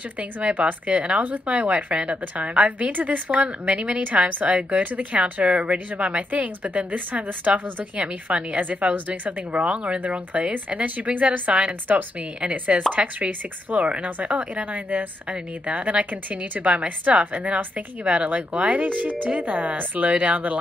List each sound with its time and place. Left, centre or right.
0.2 s a woman's voice: right
0.9 s a woman's voice: right
2.4 s a woman's voice: right
2.8 s a woman's voice: right
5.5 s a woman's voice: right
9.5 s a woman's voice: right
12.9 s a woman's voice: right